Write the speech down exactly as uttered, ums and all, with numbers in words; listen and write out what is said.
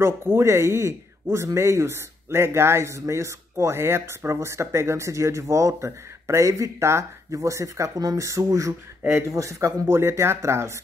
Procure aí os meios legais, os meios corretos para você estar pegando esse dinheiro de volta, para evitar de você ficar com o nome sujo, é, de você ficar com o boleto em atraso.